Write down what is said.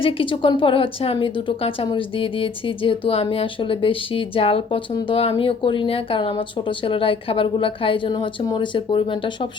যে কিছুক্ষণ পরে হচ্ছে আমি দুটো কাঁচামরিচ দিয়ে দিয়েছি, যেহেতু আমি আসলে বেশি জাল পছন্দ আমিও করি না, কারণ আমার ছোট ছেলেরা এই খাবারগুলো খায়, এই জন্য হচ্ছে মরিচের পরিমাণটা সব।